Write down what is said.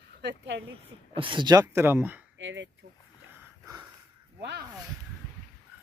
Terliksi. Sıcaktır ama. Evet, çok sıcak. Wow.